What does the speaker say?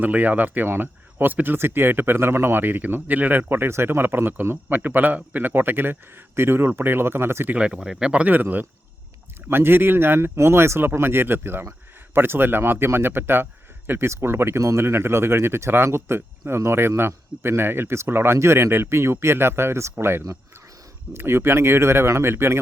എന്നുള്ള യാഥാർത്ഥ്യമാണ്. ഹോസ്പിറ്റൽ സിറ്റിയായിട്ട് പെരിന്തൽമണ്ണ മാറിയിരിക്കുന്നു. ജില്ലയുടെ ഹെഡ് ക്വാർട്ടേഴ്സായിട്ട് മലപ്പുറം നിൽക്കുന്നു. മറ്റു പല പിന്നെ കോട്ടയ്ക്കൽ, തിരൂർ ഉൾപ്പെടെയുള്ളതൊക്കെ നല്ല സിറ്റികളായിട്ട് മാറിയിട്ടുണ്ട്. ഞാൻ പറഞ്ഞു വരുന്നത്, മഞ്ചേരിയിൽ ഞാൻ 3 വയസ്സുള്ളപ്പോൾ മഞ്ചേരിയിലെത്തിയതാണ്. പഠിച്ചതെല്ലാം ആദ്യം മഞ്ഞപ്പറ്റ LP സ്കൂളിൽ പഠിക്കുന്നു, 1ലും 2ലും. അത് കഴിഞ്ഞിട്ട് ചെറാങ്കുത്ത് എന്ന് പറയുന്ന പിന്നെ LP സ്കൂളിൽ അവിടെ 5 വരെയുണ്ട്. LP UP അല്ലാത്ത ഒരു സ്കൂളായിരുന്നു. UP ആണെങ്കിൽ 7 വരെ വേണം, LP ആണെങ്കിൽ.